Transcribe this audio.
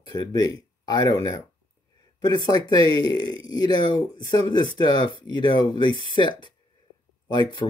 Could be. I don't know. But it's like they, you know, some of this stuff, you know, they set, like for